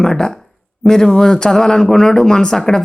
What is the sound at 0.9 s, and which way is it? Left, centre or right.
Speech, centre.